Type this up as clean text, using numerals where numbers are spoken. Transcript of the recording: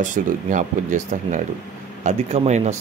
జ్ఞాపకం చేస్తున్నాడు. అధికమైన.